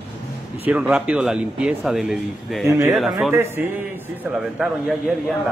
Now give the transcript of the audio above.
Hicieron rápido la limpieza de aquí de la zona. Inmediatamente sí, se la aventaron ya ayer, ya en la